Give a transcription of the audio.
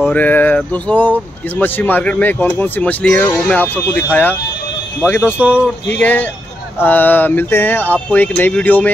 और दोस्तों इस मच्छी मार्केट में कौन कौन सी मछली है वो मैं आप सबको दिखाया। बाकी दोस्तों ठीक है, मिलते हैं आपको एक नई वीडियो में।